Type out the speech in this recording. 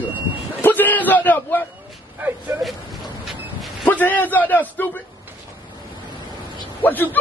Put your hands up there, boy. Hey, chill it. Put your hands up there, stupid. What you